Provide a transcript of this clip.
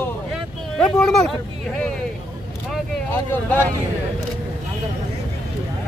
ये बोर्ड माग. आगे और बाकी है।